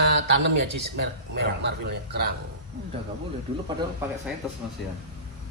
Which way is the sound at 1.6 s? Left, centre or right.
Right.